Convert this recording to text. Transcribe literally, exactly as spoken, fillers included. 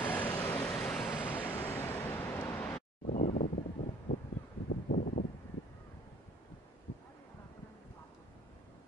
(no speech)